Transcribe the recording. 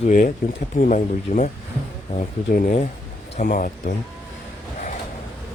지금 태풍이 많이 불지만 그 전에 담아왔던.